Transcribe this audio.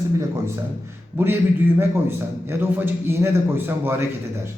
Bile koysan, buraya bir düğme koysan ya da ufacık iğne de koysan bu hareket eder.